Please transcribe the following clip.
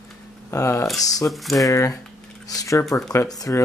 Slip their stripper clip through.